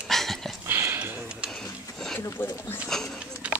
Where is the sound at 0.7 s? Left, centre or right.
Right.